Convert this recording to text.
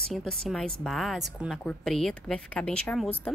Cinto assim mais básico, na cor preta, que vai ficar bem charmoso também.